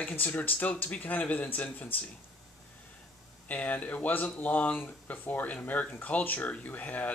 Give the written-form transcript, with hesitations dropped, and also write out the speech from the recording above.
I consider it still to be kind of in its infancy. And it wasn't long before in American culture you had